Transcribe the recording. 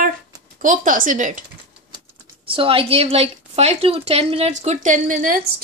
Koftas in it. So I gave like 5 to 10 minutes, good 10 minutes